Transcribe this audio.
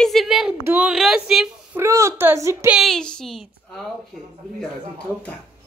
E verduras e frutas e peixes. Ah, ok. Obrigado. Então tá.